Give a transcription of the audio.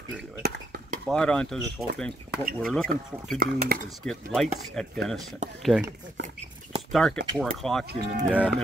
Bought onto this whole thing. What we're looking for to do is get lights at Denison. Okay. It's dark at 4 o'clock in the